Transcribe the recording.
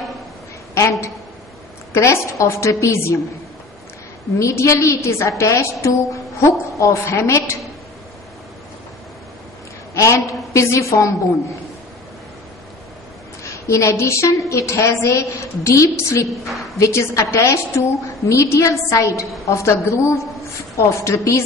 And crest of trapezium. Medially it is attached to hook of hamate and pisiform bone. In addition, it has a deep slip which is attached to medial side of the groove of trapezium.